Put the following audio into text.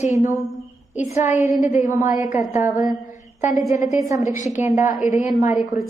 ചെയ്യുന്നു. ഇസ്രായേലിന്റെ ദൈവമായ കർത്താവ് തന്റെ ജനത്തെ സംരക്ഷിക്കേണ്ട ഇടയന്മാരെക്കുറിച്ച്.